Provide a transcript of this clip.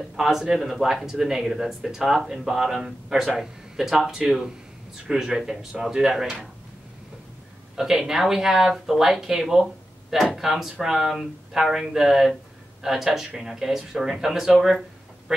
Positive and the black into the negative. That's the top and bottom, or sorry, the top two screws right there. So I'll do that right now. Okay, now we have the light cable that comes from powering the touchscreen, okay? So we're going to come this over, bring